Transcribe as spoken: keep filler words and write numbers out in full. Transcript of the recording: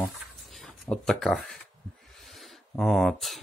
От така. От.